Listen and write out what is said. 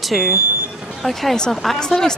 2. Okay, so I've accidentally